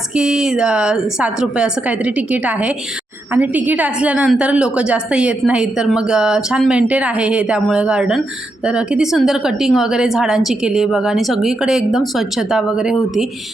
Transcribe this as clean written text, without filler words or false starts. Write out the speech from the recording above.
की 7 रुपये असं काहीतरी तिकीट आहे आणि तिकीट असल्यानंतर लोक जास्त येत नाहीत, तर मग छान मेंटेन आहे हे त्यामुळे गार्डन. तर किती सुंदर कटिंग वगैरे झाडांची केली आहे बघा आणि सगळीकडे एकदम स्वच्छता वगैरे होती.